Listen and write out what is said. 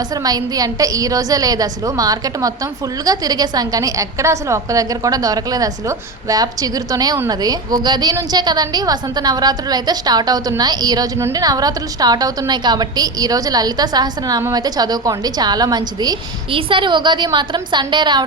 అవసరమైంది అంటే ఈ రోజే లేదు. అసలు మార్కెట్ మొత్తం ఫుల్గా తిరిగేసాం కానీ ఎక్కడ అసలు ఒక్క దగ్గర కూడా దొరకలేదు. అసలు వేప చిగురుతోనే ఉన్నది. ఉగాది నుంచే కదండి వసంత నవరాత్రులు అయితే స్టార్ట్ అవుతున్నాయి. ఈ రోజు నుండి నవరాత్రులు స్టార్ట్ అవుతున్నాయి కాబట్టి ఈ రోజు లలిత సహస్రనామం అయితే చదువుకోండి, చాలా మంచిది. ఈసారి ఉగాది మాత్రం సండే రావడం.